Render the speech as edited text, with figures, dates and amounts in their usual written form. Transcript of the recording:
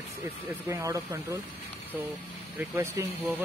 It's going out of control. So requesting whoever.